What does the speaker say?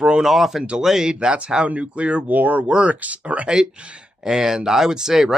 thrown off and delayed. That's how nuclear war works, right? And I would say right